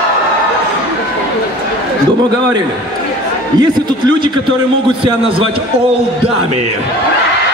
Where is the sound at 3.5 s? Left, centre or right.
Centre.